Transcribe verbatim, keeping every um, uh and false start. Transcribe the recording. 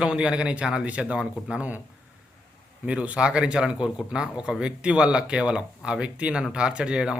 ఉంది కనుక నేను ఛానల్ తీసేద్దాం అనుకుంటున్నాను. మీరు సహకరించాలని కోరుకుంటున్నా. ఒక వ్యక్తి వల్ల, కేవలం ఆ వ్యక్తి నన్ను టార్చర్ చేయడం.